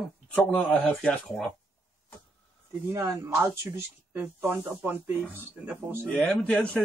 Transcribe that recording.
270 kroner. Det ligner en meget typisk Bond og Bond Babes, den der forside. Ja, men det er altid.